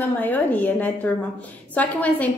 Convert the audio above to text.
A maioria, né, turma? Só que um exemplo.